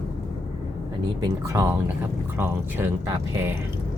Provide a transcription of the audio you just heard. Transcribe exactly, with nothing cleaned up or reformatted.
อันนี้เป็นคลองนะครับ คลองเชิงตาแพ